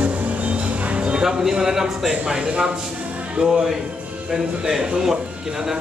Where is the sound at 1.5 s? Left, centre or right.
Centre.